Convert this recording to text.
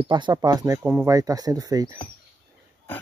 Passo a passo, né, como vai estar sendo feita.